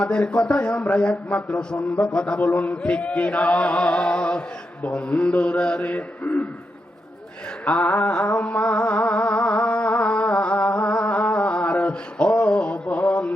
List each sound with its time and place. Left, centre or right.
0.0 s music: centre
2.5 s chant: left
7.6 s chant: left
8.3 s music: left
11.0 s a sound: centre